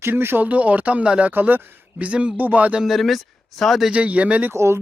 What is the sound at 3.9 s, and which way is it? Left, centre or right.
Speech, right.